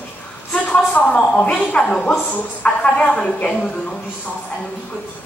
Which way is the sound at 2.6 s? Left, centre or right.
Left.